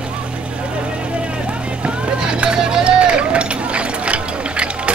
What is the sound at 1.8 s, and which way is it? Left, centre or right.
Vehicle, right.